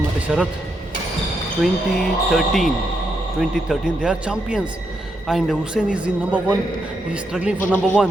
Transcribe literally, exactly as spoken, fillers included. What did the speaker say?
ಮತ್ತು ಶರತ್ twenty thirteen twenty thirteen they are champions and Hussain is in number one. Is struggling for number one.